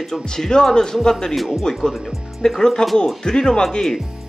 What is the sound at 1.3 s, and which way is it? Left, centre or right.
Speech, centre.